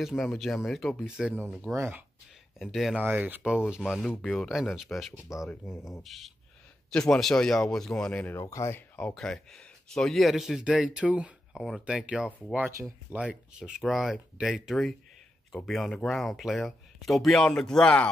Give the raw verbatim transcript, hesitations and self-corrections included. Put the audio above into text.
This mamma jamma, it's gonna be sitting on the ground. And then I expose my new build. Ain't nothing special about it, you know. Just, just wanna show y'all what's going in it, okay? Okay. So yeah, this is day two. I wanna thank y'all for watching. Like, subscribe. Day three. It's gonna be on the ground, player. It's gonna be on the ground.